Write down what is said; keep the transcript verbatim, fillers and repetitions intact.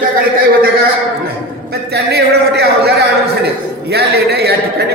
काळी काही होतं का? नाही. पण त्यांनी एवढे मोठे अवजारे आणून या लेण्या या ठिकाणी.